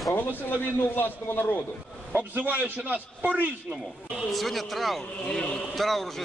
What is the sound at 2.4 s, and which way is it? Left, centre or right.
A man's voice, right.